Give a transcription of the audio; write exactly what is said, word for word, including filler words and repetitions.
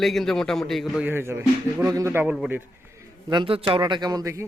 কিন্তু মোটামুটি এগুলো ইয়ে হয়ে যাবে। এগুলো কিন্তু ডাবল বডির। জান তো চওড়াটা কেমন দেখি।